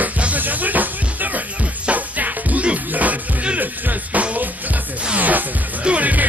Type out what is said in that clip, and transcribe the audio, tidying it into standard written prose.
Let's go. Do it again.